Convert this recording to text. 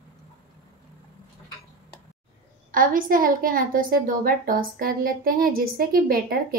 अब इसे हल्के हाथों से 2 बार टॉस कर लेते हैं, जिससे कि बैटर